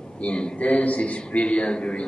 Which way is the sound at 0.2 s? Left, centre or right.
Left.